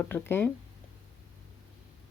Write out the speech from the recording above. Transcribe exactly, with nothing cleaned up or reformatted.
போட்டிருக்கேன்.